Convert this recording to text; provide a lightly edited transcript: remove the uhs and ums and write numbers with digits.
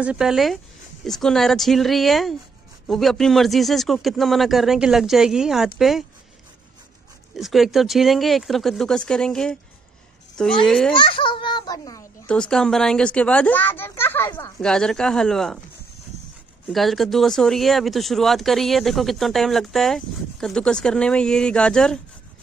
से पहले इसको नायरा छील रही है, वो भी अपनी मर्जी से। इसको कितना मना कर रहे हैं कि लग जाएगी हाथ पे। इसको एक तरफ छीलेंगे, एक तरफ कद्दूकस करेंगे। तो ये तो उसका हम बनाएंगे उसके बाद गाजर का हलवा। गाजर का हलवा। गाजर कद्दूकस हो रही है, अभी तो शुरुआत करी है, देखो कितना टाइम लगता है कद्दूकस करने में। ये रही गाजर।